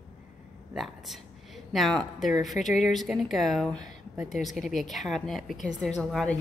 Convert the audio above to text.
that. Now the refrigerator is going to go, but there's going to be a cabinet because there's a lot of